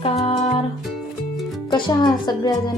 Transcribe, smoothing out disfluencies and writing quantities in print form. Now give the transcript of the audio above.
नमस्कार, कशा आहात सगळ्याजण?